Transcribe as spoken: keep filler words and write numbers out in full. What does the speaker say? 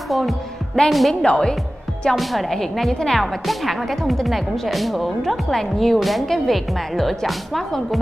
Smartphone đang biến đổi trong thời đại hiện nay như thế nào, và chắc hẳn là cái thông tin này cũng sẽ ảnh hưởng rất là nhiều đến cái việc mà lựa chọn smartphone của.